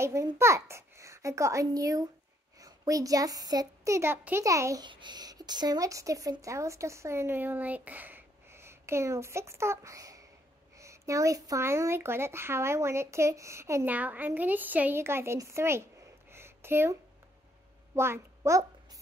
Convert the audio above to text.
But I got a new, we just set it up today. It's so much different. That was just when we were like getting all fixed up. Now we finally got it how I want it to, and now I'm going to show you guys in 3, 2, 1. Well,